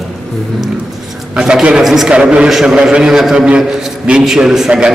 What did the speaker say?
A takie nazwiska robią jeszcze wrażenie na tobie? Mięciel, Sagan.